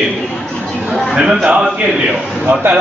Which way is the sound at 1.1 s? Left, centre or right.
Centre.